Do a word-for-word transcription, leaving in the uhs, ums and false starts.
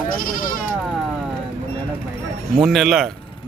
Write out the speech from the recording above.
మూడు నెలల.